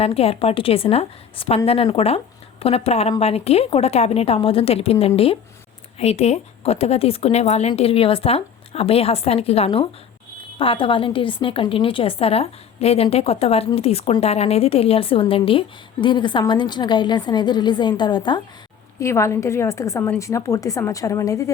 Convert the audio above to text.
ఏర్పాటు చేసిన స్పందనను కూడా పునఃప్రారంభానికి కూడా కేబినెట్ ఆమోదం తెలిపిందండి. అయితే కొత్తగా తీసుకునే వాలంటీర్ వ్యవస్థ అభయ హస్తానికి గాను పాత వాలంటీర్స్నే కంటిన్యూ చేస్తారా, లేదంటే కొత్త వారిని తీసుకుంటారా అనేది తెలియాల్సి ఉందండి. దీనికి సంబంధించిన గైడ్లైన్స్ అనేది రిలీజ్ అయిన తర్వాత ఈ వాలంటీర్ వ్యవస్థకు సంబంధించిన పూర్తి సమాచారం అనేది.